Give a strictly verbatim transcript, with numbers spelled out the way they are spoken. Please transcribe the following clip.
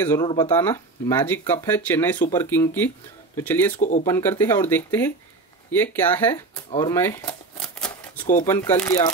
ज़रूर बताना। Magic cup है चेन्नई सुपर किंग की। तो चलिए इसको ओपन करते हैं और देखते हैं ये क्या है। और मैं इसको ओपन कर लिया।